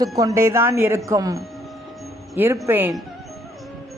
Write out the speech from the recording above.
கொண்டேதான் இருப்பேன்.